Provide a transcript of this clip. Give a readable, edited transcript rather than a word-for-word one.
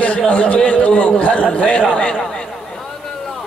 نه هجي ته اهو گهر ويران.